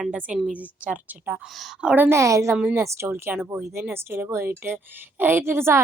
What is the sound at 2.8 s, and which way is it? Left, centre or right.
Speech, right.